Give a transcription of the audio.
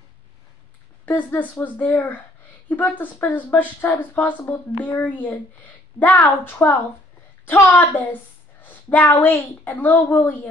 Business was there. He wanted to spend as much time as possible with Marion, now 12, Thomas, now 8, and little William.